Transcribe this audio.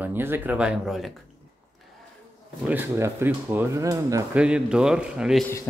Не закрываем ролик. Вышел я в прихожую, на коридор, лестничная.